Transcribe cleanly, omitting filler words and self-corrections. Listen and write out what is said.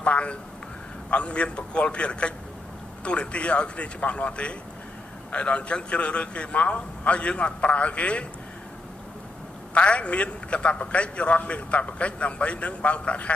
បានអត់មានប្រគល់ភារកិច្ចតួនាទីឲ្យគ្នាច្បាស់លាស់ទេហើយដល់អញ្ចឹងជ្រើសរើសគេមកហើយយើងអត់ប្រើគេតែមានកាតព្វកិច្ចរដ្ឋមានកាតព្វកិច្ចដើម្បីនឹងបើកប្រាក់ខែ។